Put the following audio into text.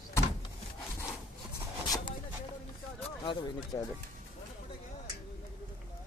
हाँ तो भाई नीचे आ जाओ।